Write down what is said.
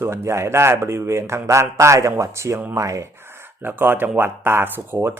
ส่วนใหญ่ได้บริเวณทางด้านใต้จังหวัดเชียงใหม่ แล้วก็จังหวัดตากสุโข